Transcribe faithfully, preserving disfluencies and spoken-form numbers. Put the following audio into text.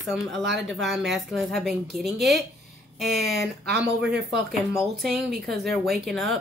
Some, a lot of divine masculines have been getting it, and I'm over here fucking molting because they're waking up.